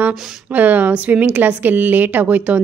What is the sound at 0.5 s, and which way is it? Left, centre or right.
Speech, right.